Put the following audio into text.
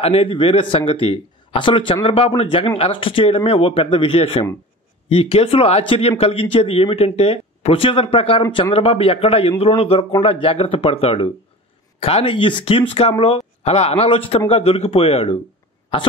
అనేది వేరే సంగతి. అసలు చంద్రబాబును జగన్ అరెస్టు చేయడమే ఓ పెద్ద విశేషం. ఈ కేసులో ఆశ్చర్యం కలిగించేది ఏమిటంటే ప్రొసీజర్ ప్రకారం చంద్రబాబు ఎక్కడా ఎందులోనూ దొరకకుండా జాగ్రత్త పడతాడు. కానీ ఈ స్కీమ్ స్కామ్లో అలా అనాలోచితంగా దొరికిపోయాడు. అసలు.